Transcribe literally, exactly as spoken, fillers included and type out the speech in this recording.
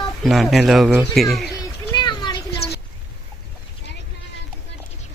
नाने लोगों की।